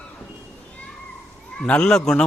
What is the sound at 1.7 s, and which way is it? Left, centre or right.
Speech, centre.